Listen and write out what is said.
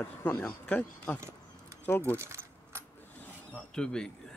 Not now, okay? After. It's all good. Not too big.